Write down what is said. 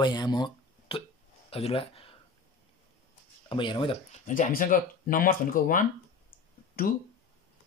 अब यहाँ म हजुरलाई अब हेरौँ है त। भने चाहिँ हामीसँग नम्बर्स भनेको 1 2।